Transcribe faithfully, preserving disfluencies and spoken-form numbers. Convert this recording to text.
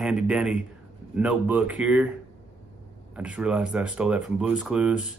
Handy dandy notebook here. I just realized that I stole that from Blue's Clues.